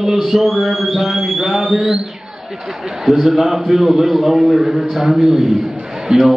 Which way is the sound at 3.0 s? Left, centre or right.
Centre.